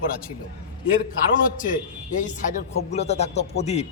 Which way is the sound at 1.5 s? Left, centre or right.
Left.